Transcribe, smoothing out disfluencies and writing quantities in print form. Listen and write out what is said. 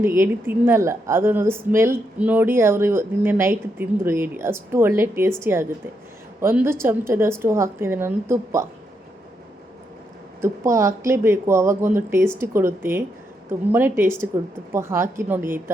ಏಡಿ ತಿನ್ನಲ್ಲ, ಅದೊಂದು ಸ್ಮೆಲ್ ನೋಡಿ ಅವರು ನಿನ್ನೆ ನೈಟ್ ತಿಂದರು ಏಡಿ, ಅಷ್ಟು ಒಳ್ಳೆ ಟೇಸ್ಟಿ ಆಗುತ್ತೆ. ಒಂದು ಚಮಚದಷ್ಟು ಹಾಕ್ತಿದ್ದೆ ನಾನು ತುಪ್ಪ. ತುಪ್ಪ ಹಾಕಲೇಬೇಕು, ಆವಾಗ ಒಂದು ಟೇಸ್ಟ್ ಕೊಡುತ್ತೆ, ತುಂಬಾ ಟೇಸ್ಟ್ ಕೊಡುತ್ತೆ. ತುಪ್ಪ ಹಾಕಿ ನೋಡಿ ಆಯಿತಾ.